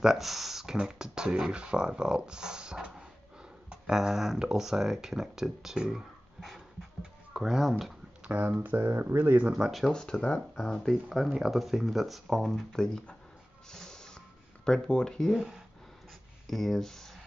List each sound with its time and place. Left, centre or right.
0.0 s speech: centre
4.1 s speech: centre
8.2 s a sound: right
8.6 s speech: right
9.4 s speech: right
9.7 s speech: centre
9.9 s speech: centre
11.1 s speech: centre
12.7 s speech: centre
13.7 s music: centre
14.6 s speech: left
15.3 s speech: centre
16.4 s speech: centre